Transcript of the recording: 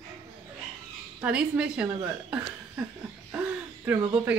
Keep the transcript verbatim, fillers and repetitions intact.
Tá nem se mexendo agora. Turma, eu vou pegar.